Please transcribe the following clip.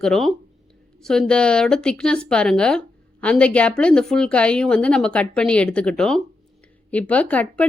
So இதோட thickness பாருங்கள். அந்த கேப்பில் இந்த ஃபுல் காயும் வந்து நம்ம கட் பண்ணி எடுத்துக்கிட்டோம். இப்போ கட் பண்ணி.